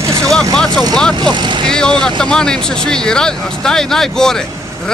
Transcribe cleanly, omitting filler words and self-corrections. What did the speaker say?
Se ovak baca u blato i ovoga taman im se svinje. Šta je najgore?